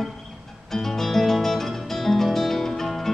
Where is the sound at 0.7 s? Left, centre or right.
Centre.